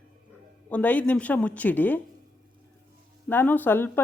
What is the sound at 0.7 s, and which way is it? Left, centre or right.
Speech, centre.